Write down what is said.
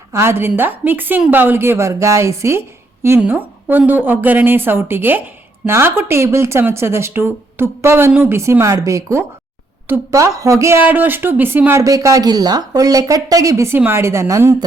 ಆದ್ದರಿಂದ ಮಿಕ್ಸಿಂಗ್ ಬೌಲ್ಗೆ ವರ್ಗಾಯಿಸಿ. ಇನ್ನು ಒಂದು ಒಗ್ಗರಣೆ ಸೌಟಿಗೆ 4 ಟೇಬಲ್ ಚಮಚದಷ್ಟು ತುಪ್ಪವನ್ನು ಬಿಸಿ ಮಾಡಬೇಕು. ತುಪ್ಪ ಹೊಗೆಯಾಡುವಷ್ಟು ಬಿಸಿ ಮಾಡಬೇಕಾಗಿಲ್ಲ. ಒಳ್ಳೆ ಕಟ್ಟಾಗಿ ಬಿಸಿ ಮಾಡಿದ ನಂತರ.